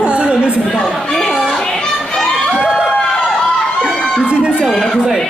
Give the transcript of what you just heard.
真的没想到。如何？你今天下午还不在。